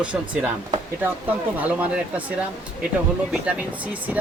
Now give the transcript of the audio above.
Lotion serum, এটা অত্যন্ত ভালো মানের একটা সিরাম। এটা হলো vitamin C serum.